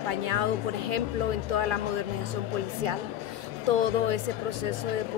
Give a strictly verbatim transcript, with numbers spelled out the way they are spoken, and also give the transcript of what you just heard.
Acompañado, por ejemplo, en toda la modernización policial, todo ese proceso de